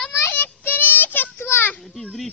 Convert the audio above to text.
Электричество! Пиздрись.